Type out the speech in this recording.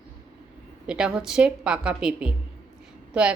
এটা হচ্ছে পাকা পেঁপে। তো।